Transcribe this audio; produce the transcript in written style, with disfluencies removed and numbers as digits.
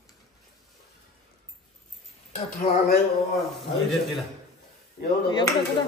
कथळा नाही बाबा. तिला. एवढं. एवढं कुठं?